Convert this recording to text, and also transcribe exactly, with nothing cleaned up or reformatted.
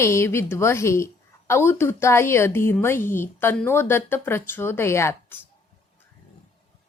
विद्महे अवधूताय धीमहि तन्नो दत्त प्रचोदयात्.